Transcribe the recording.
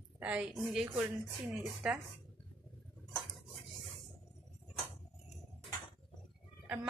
তাই নিজেই করে নিচ্ছি নিজেরটা। আর।